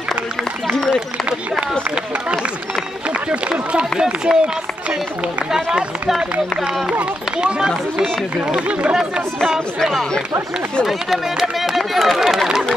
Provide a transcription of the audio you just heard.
Kanadská doga, bullmastiff, brazilská fila. A jedeme, jedeme, jedeme, jedeme.